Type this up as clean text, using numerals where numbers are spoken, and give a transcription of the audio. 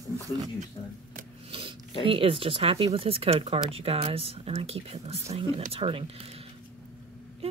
Include you, son. Okay. He is just happy with his code cards, you guys. And I keep hitting this thing and it's hurting.